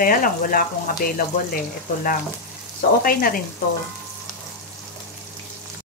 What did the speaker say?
Kaya lang, wala akong available eh. Ito lang. So, okay na rin to.